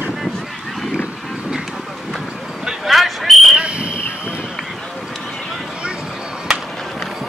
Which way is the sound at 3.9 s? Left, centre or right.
Left.